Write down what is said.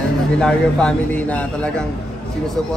Hilario family na talagang sinusuportahan.